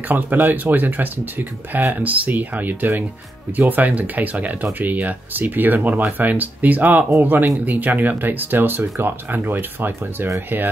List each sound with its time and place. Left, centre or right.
0.1 s speech: right